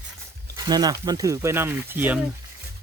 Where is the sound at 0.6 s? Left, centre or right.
Centre.